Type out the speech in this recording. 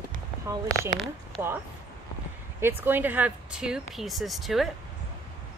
Polishing cloth. It's going to have two pieces to it.